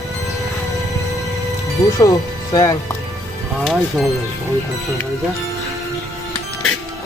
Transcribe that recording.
200 স্যাং। 250 হবে, 50 হয়ে যায়।